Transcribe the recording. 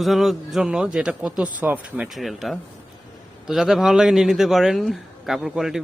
বোঝানোর জন্য যে এটা কত সফট ম্যাটেরিয়ালটা। তো যাদের ভালো লাগে নিয়ে নিতে পারেন, কাপড় কোয়ালিটি।